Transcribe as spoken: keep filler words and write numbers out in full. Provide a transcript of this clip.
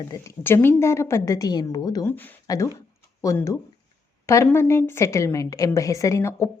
ಪದ್ಧತಿ. ಜಮೀನ್ದಾರ ಪದ್ಧತಿ ಎಂಬುದು ಅದು ಒಂದು ಪರ್ಮನೆಂಟ್ ಸೆಟಲ್ಮೆಂಟ್ ಎಂಬ ಹೆಸರಿನ.